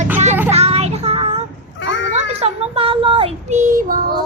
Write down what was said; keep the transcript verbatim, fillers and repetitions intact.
การตายนะคะ เอาหนูน้อยไปส่งโรงพยาบาลเลยพี่บอ